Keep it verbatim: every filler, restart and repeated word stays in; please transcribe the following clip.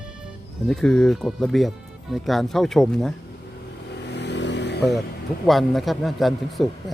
อันนี้คือกฎระเบียบในการเข้าชมนะ เปิดทุกวันนะครับนะจันทร์ถึงศุกร์